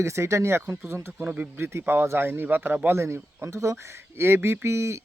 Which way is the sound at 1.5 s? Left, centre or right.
Right.